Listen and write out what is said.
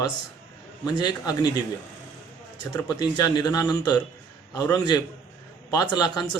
म्हणजे एक अग्निदिव्य. छत्रपतींच्या निधनानंतर औरंगजेब 5 लाखांचं.